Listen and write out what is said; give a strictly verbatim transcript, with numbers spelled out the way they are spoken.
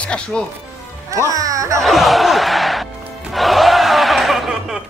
Cachorro. Ó.